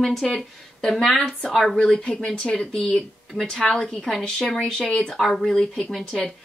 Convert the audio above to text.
Pigmented. The mattes are really pigmented. The metallic-y kind of shimmery shades are really pigmented.